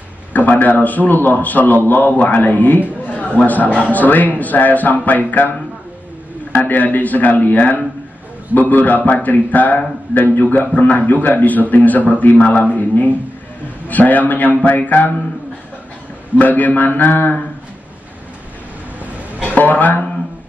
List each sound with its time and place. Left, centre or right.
0.3 s a man's voice: left
16.3 s a man's voice: left
19.5 s a man's voice: left